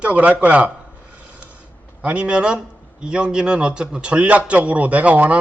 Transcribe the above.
격을 할 거야. 아니면은 이 경기는 어쨌든 전략적으로 내가 원하는.